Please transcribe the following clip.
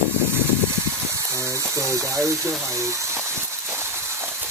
All right, so the Irish are hired.